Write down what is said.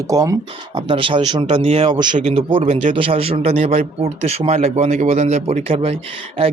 কম। আপনারা সাজেশনটা নিয়ে অবশ্যই কিন্তু পড়বেন, যেহেতু সাজেশনটা নিয়ে ভাই পড়তে সময় লাগবে। অনেকে বলেন যে পরীক্ষার ভাই এক